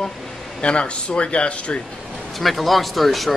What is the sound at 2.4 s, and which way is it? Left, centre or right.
Speech, centre.